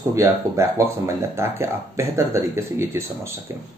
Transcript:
इसको भी आपको बैकवर्ड समझना ताकि आप बेहतर तरीके से ये चीज़ समझ सकें।